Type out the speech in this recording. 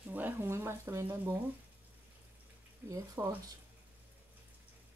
Não é ruim, mas também não é bom. E é forte.